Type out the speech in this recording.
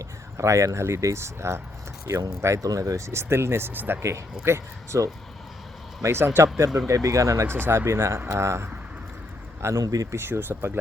Ryan Holidays. Yung title nito is Stillness is the Key. Okay? So, may isang chapter doon, kaibigan, na nagsasabi na anong benepisyo sa